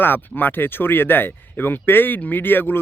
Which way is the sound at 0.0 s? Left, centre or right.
Left.